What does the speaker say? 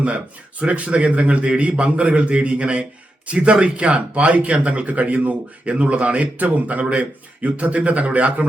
സുരക്ഷിത കേന്ദ്രങ്ങൾ തേടി, ബങ്കറുകൾ തേടി ഇങ്ങനെ ചിതറിക്കാൻ, പായിക്കാൻ തങ്ങൾക്ക് കഴിയുന്നു എന്നുള്ളതാണ് ഏറ്റവും തങ്ങളുടെ യുദ്ധത്തിന്റെ, തങ്ങളുടെ ആക്രമണ.